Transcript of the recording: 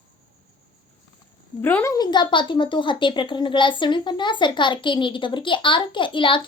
ಭ್ರೂಣಲಿಂಗ ಪತ್ತೆ ಮತ್ತು ಹತ್ಯೆ ಪ್ರಕರಣಗಳ ಸುಳಿವನ್ನ ಸರ್ಕಾರಕ್ಕೆ ನೀಡಿದವರಿಗೆ ಆರೋಗ್ಯ ಇಲಾಖೆ.